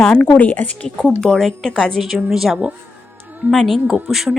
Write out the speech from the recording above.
স্নান করে আজকে খুব বড় একটা কাজের জন্য যাব, মানে গোপুসোনা।